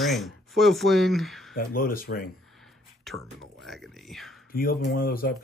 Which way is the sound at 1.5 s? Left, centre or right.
Left.